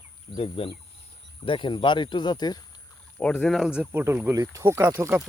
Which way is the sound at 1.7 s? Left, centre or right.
Left.